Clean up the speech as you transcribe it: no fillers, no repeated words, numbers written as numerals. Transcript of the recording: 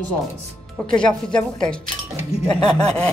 Os ovos? Porque já fizemos o teste.